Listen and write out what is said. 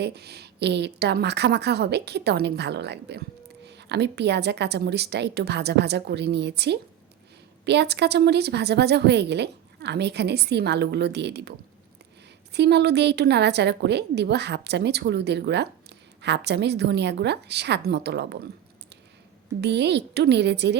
এটা মাখা মাখা হবে, খেতে অনেক ভালো লাগবে। আমি পেঁয়াজ আর কাঁচামরিচটা একটু ভাজা ভাজা করে নিয়েছি। পেঁয়াজ কাঁচামরিচ ভাজা ভাজা হয়ে গেলে আমি এখানে সিম আলুগুলো দিয়ে দিব। সিম আলু দিয়ে একটু নাড়াচাড়া করে দিব হাফ চামচ হলুদের গুঁড়া, হাফ চামচ ধনিয়া গুঁড়া, স্বাদ মতো লবণ দিয়ে একটু নেড়ে চেড়ে।